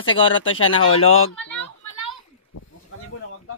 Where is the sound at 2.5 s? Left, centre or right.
Left.